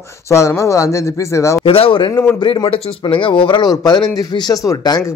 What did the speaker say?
So அது மாதிரி ஒரு 5-5 பீஸ் ஏதாவது ஒரு 2-3 ப்ரீட் மட்டும் சூஸ் பண்ணுங்கள். ஓவரால் ஒரு 15 ஃபிஷஸ் ஒரு டேங்க்கு.